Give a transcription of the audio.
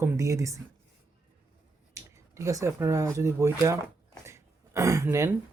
দিয়ে দিছি, ঠিক আছে? আপনারা যদি বইটা নেন।